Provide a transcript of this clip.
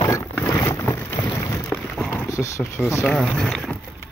Is this stuff to the side?